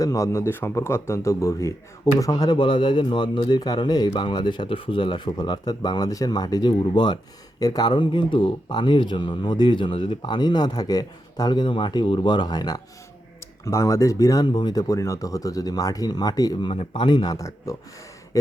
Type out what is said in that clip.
নদ নদীর সম্পর্ক অত্যন্ত গভীর। উপসংহারে বলা যায় যে নদ নদীর কারণে এই বাংলাদেশ এত সুজলা সুফলা, অর্থাৎ বাংলাদেশের মাটি যে উর্বর, এর কারণ কিন্তু পানির জন্য, নদীর জন্য। যদি পানি না থাকে তাহলে কিন্তু মাটি উর্বর হয় না। বাংলাদেশ বিরান ভূমিতে পরিণত হতো যদি মাটি মাটি মানে পানি না থাকতো।